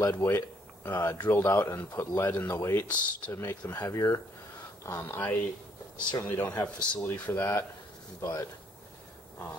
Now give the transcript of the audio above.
Lead weight drilled out and put lead in the weights to make them heavier. I certainly don't have facility for that, but.